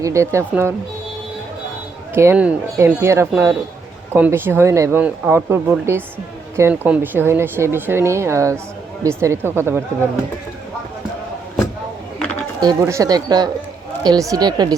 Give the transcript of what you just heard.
এটাতে আপনার কেন এম্পিয়ার আপনার কম বেশি হয় না এবং আউটপুট ভোল্টেজ কেন কম বেশি হয় না, সে বিষয় নিয়ে আজ বিস্তারিত কথাবার্তা বলবো। এই বোর্ডের সাথে একটা এলসিডি একটা।